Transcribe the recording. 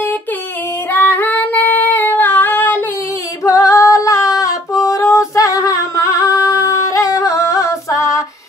की रहने वाली भोला पुरुष हमारे हो सा।